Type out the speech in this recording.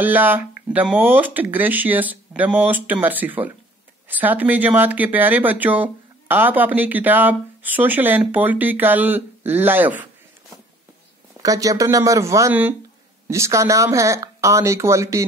Allah, the most gracious, the most merciful. सातवीं जमात के प्यारे बच्चों, आप अपनी किताब social and political life का चैप्टर नंबर 1, जिसका नाम है ऑन इक्वलिटी।